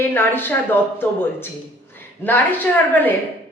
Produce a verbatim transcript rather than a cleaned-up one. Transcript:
নারিশা দত্ত বলছি। নারিশা হার্বালের।